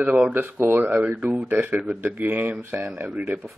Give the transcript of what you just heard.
About the score, I will do test it with the games and everyday performance.